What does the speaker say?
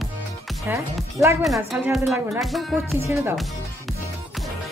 হ্যাঁ লাগবে না, ছাল ছাড়াতে লাগবে না, একদম কচি ছেড়ে দাও।